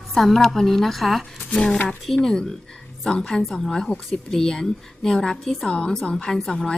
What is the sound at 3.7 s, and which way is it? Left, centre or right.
A woman's voice, centre.